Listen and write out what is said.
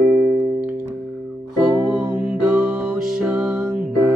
红豆生。